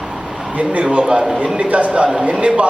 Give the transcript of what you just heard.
ఎన్ని రోగాలు, ఎన్ని కష్టాలు, ఎన్ని.